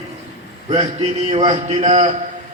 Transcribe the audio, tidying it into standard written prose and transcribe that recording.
Vehdini vehdina.